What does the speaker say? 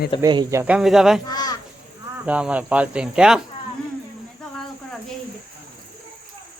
તો બેસી ગયા. કેમ વિજાભાઈ? તો અમારે પાર્ટી કેમ?